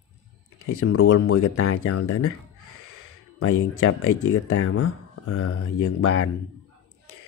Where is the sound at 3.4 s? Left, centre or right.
Left.